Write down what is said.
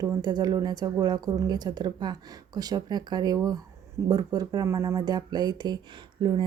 त्याचा लोण्याचा गोळा करून घ्यायचा. तर पहा कशा प्रकारे व भरपूर प्रमाणामध्ये आपला इथे लोण्या.